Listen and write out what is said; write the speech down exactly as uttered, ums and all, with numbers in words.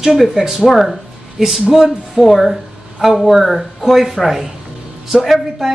Tubifex worm is good for our koi fry. So every time